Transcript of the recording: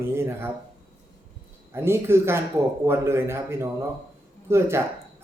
นี้นะครับ อันนี้คือการก่อกวนเลยนะครับพี่น้องเนาะเพื่อจะ